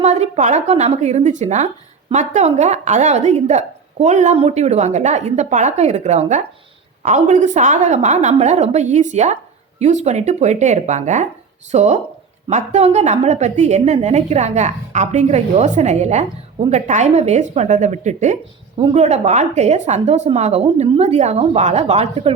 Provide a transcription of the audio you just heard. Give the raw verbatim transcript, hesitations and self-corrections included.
மாதிரி பழக்கம் நமக்கு இருந்துச்சுன்னா மற்றவங்க, அதாவது இந்த கோல்லாம் மூட்டி விடுவாங்கல்ல, இந்த பழக்கம் இருக்கிறவங்க அவங்களுக்கு சாதகமாக நம்மளை ரொம்ப ஈஸியாக யூஸ் பண்ணிட்டு போயிட்டே இருப்பாங்க. ஸோ மற்றவங்க நம்மளை பற்றி என்ன நினைக்கிறாங்க அப்படிங்கிற யோசனையில் உங்கள் டைமை வேஸ்ட் பண்ணுறதை விட்டுட்டு உங்களோட வாழ்க்கையை சந்தோஷமாகவும் நிம்மதியாகவும் வாழ வாழ்த்துக்கள்.